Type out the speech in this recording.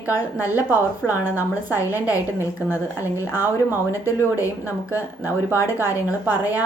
നല്ല പവർഫുള്ളാണ് നമ്മൾ സൈലന്റ് ആയിട്ട് നിൽക്കുന്നത്. അല്ലെങ്കിൽ ആ ഒരു മൗനത്തിലൂടെയും നമുക്ക് ഒരുപാട് കാര്യങ്ങൾ പറയാ.